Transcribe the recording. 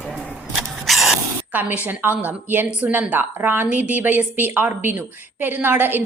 Commission അംഗം N Sunanda, Ranni DYSP R Binu, Perunad.